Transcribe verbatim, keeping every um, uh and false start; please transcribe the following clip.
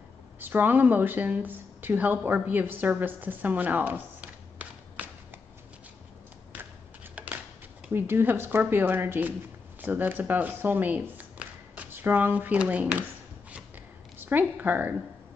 Strong emotions to help or be of service to someone else. We do have Scorpio energy, so that's about soulmates, strong feelings. Strength card.